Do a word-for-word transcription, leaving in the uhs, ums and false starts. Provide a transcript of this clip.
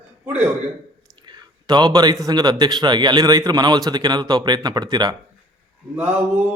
ಕೊಡಿ ಅವ್ರಿಗೆ. ತಾವೊಬ್ಬ ರೈತ ಸಂಘದ ಅಧ್ಯಕ್ಷರಾಗಿ ಅಲ್ಲಿನ ರೈತರು ಮನವೊಲಿಸೋದಕ್ಕೆ ಏನಾದರೂ ತಾವು ಪ್ರಯತ್ನ ಪಡ್ತೀರಾ? ನಾವು.